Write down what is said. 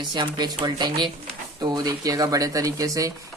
जैसे हम पेज पलटेंगे तो देखिएगा बड़े तरीके से।